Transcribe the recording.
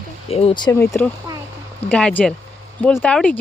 એવું છે મિત્રો. ગાજર બોલતા આવડી.